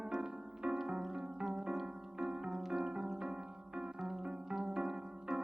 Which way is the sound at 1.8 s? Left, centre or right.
Centre.